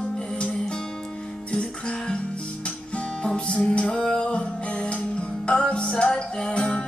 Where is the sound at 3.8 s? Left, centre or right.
Centre.